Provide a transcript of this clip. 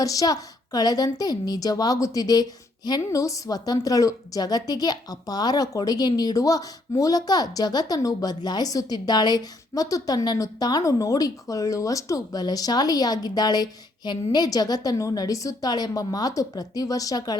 ವರ್ಷ ಕಳೆದಂತೆ ನಿಜವಾಗುತ್ತಿದೆ. ಹೆಣ್ಣು ಸ್ವತಂತ್ರಳು, ಜಗತ್ತಿಗೆ ಅಪಾರ ಕೊಡುಗೆ ನೀಡುವ ಮೂಲಕ ಜಗತ್ತನ್ನು ಬದಲಾಯಿಸುತ್ತಿದ್ದಾಳೆ ಮತ್ತು ತನ್ನನ್ನು ತಾನು ನೋಡಿಕೊಳ್ಳುವಷ್ಟು ಬಲಶಾಲಿಯಾಗಿದ್ದಾಳೆ. ಹೆಣ್ಣೇ ಜಗತ್ತನ್ನು ನಡೆಸುತ್ತಾಳೆ ಎಂಬ ಮಾತು ಪ್ರತಿ ವರ್ಷ.